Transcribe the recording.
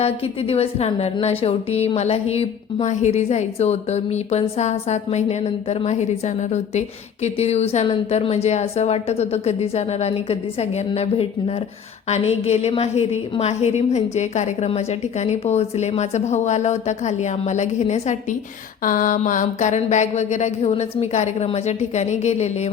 किती दिवस राहणार ना, शेवटी मलाही माहेरी जायचं होतं. मी पण 6-7 महिन्यानंतर माहेरी जाणार होते. किती दिवसानंतर म्हणजे असं वाटत होतं कधी जाणार आणि कधी सगळ्यांना भेटणार. आणि गेले माहेरी. माहेरी म्हणजे कार्यक्रमाच्या ठिकाणी पोहोचले. माझा भाऊ आला होता खाली आम्हाला घेण्यासाठी, कारण बॅग वगैरे घेऊनच मी कार्यक्रमाच्या ठिकाणी गेलेले.